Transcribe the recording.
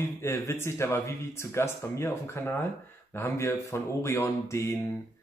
Witzig, da war Vivi zu Gast bei mir auf dem Kanal. Da haben wir von Orion den.